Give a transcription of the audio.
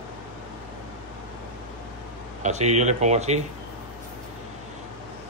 Así yo le pongo así.